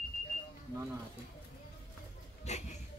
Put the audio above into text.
No, no es así.